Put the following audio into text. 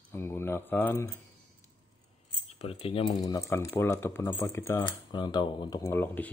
Menggunakan, sepertinya menggunakan bol ataupun apa kita kurang tahu untuk ngelok di sini.